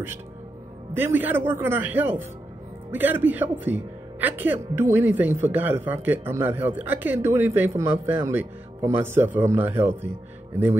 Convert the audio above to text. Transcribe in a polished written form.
Then we got to work on our health. We got to be healthy. I can't do anything for God if I'm not healthy. I can't do anything for my family, for myself, if I'm not healthy. And then we